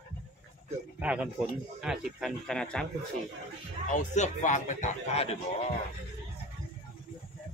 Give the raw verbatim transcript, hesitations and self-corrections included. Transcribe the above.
ผ้ากันฝนห้าสิบพันขนาดสามคูณสี่ เอาเสื้อฟางไปตากผ้าด้วยบ่